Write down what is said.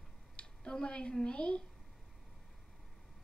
Loop maar even mee.